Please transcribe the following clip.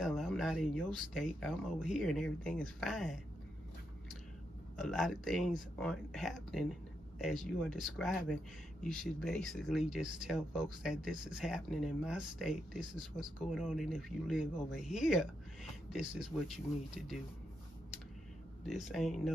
I'm not in your state. I'm over here and everything is fine. A lot of things aren't happening as you are describing. You should basically just tell folks that this is happening in my state. This is what's going on. And if you live over here, this is what you need to do. This ain't no